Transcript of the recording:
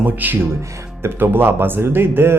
Мочили. Тобто була база людей, де